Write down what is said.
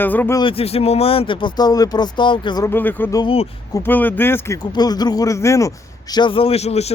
Зробили ці всі моменти, поставили проставки, зробили ходову, купили диски, купили другу резину. Зараз залишилося.